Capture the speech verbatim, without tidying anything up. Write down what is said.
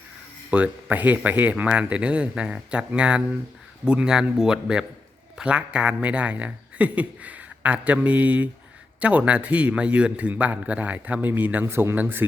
เปิดประเฮประเฮมานแต่เนอะนะจัดงานบุญงานบวชแบบพละการไม่ได้นะ อาจจะมีเจ้าหน้าที่มาเยือนถึงบ้านก็ได้ ถ้าไม่มีหนังสงหนังสือ